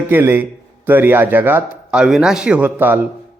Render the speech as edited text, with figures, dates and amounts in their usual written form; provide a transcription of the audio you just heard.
केले तर या जगात अविनाशी होताल.